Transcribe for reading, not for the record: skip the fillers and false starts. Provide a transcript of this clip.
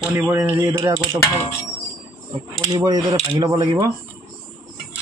কণীবোৰ এইদৰে আগত আপোনাৰ কণীবোৰ এইদৰে ভাঙি ল'ব লাগিব।